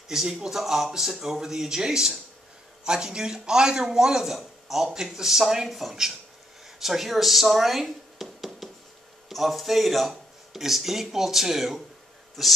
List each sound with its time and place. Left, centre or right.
0.1 s a man's voice: centre
4.4 s a sound: centre
4.9 s a man's voice: centre